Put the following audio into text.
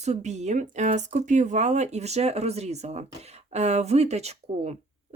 Собі скопіювала і вже розрізала. Витачку.